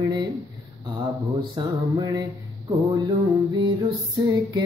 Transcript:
آبھو سامنے کولوں وی رس کے۔